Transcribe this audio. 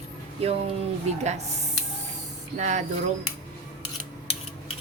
Yung bigas na durog.